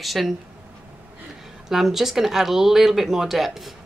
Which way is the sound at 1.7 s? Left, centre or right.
Centre.